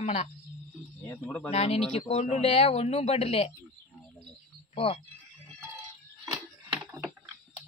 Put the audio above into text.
நான் இன்னைக்கு கொல்லுல ஒன்றும் படல. போ.